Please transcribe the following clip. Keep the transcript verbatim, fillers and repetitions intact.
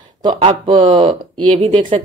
तो आप ये भी देख सकते।